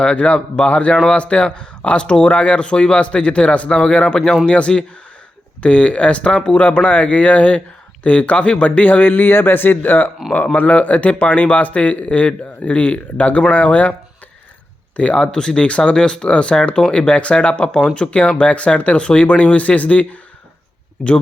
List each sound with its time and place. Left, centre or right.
0.0 s speech: left
6.7 s speech: left
10.3 s speech: left
14.9 s speech: left
15.3 s speech: left